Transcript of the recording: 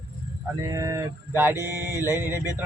અને ગાડી લઈને એને બે ત્રણ.